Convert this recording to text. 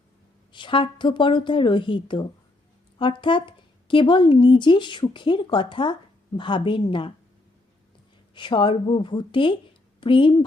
স্বার্থপরতা রহিত, অর্থাৎ কেবল নিজের সুখের কথা ভাবেন না। সর্বভূতে প্রেম।